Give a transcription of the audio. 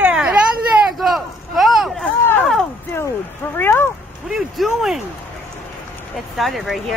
Get out of there! Go! Go! Oh, dude. For real? What are you doing? It started right here.